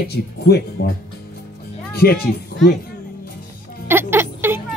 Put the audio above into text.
Catch it quick, Mark. Catch it quick.